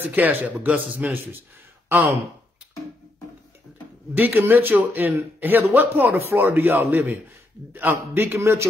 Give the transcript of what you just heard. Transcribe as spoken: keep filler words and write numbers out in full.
The Cash App, Augustus Ministries. Um, Deacon Mitchell and Heather, what part of Florida do y'all live in? Um, Deacon Mitchell.